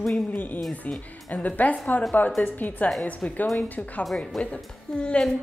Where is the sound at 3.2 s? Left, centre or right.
Left.